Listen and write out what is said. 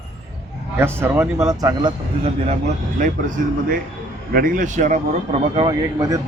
या सर्वांनी मला चांगला प्रतिसाद दिल्यामुळे कुठल्याही परिस्थितीमध्ये गडहिंग्लज शहराबरोबर प्रभाग क्रमांक 1मध्ये.